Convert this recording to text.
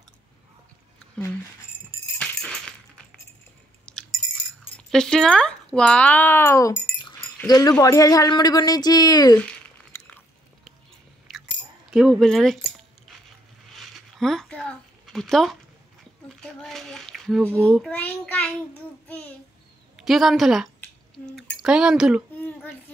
Tasty ନା? Wow, ଗେଲୁ ବଢ଼ିଆ ଝାଲମୁଢ଼ି ବନେଇଛି। କିଏ ବୋବେଇଲା ରେ? ହଁ, ଭୂତ। ବୋଉ, କିଏ କାନ୍ଦୁଥିଲା? କାହିଁ କାନ୍ଦୁଥିଲୁ?